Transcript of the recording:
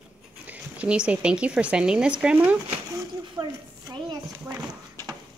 Can you say thank you for sending this, Grandma? Thank you for sending this, Grandma.